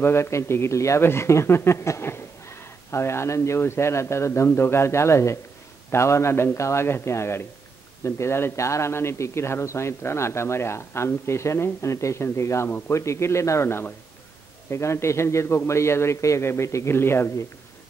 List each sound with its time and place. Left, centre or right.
0.0 s speech: left
12.6 s a man's voice: left
12.9 s speech: left